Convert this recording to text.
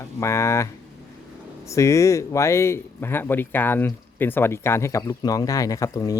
มา ซื้อไว้นะฮะบริการเป็นสวัสดิการให้กับลูกน้องได้นะครับ ตรงนี้